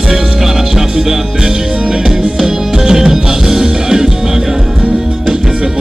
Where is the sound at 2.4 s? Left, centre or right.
Right.